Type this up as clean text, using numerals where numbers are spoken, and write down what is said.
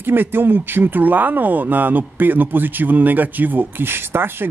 Que meter um multímetro lá no positivo, no negativo, que está chegando.